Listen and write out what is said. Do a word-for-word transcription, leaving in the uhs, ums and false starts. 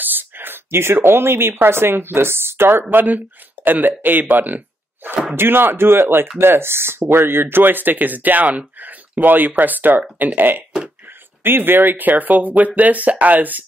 You should only be pressing the start button and the A button. Do not do it like this, where your joystick is down while you press start and A. Be very careful with this, as